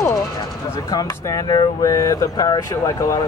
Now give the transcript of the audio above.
Does it come standard with a parachute like a lot of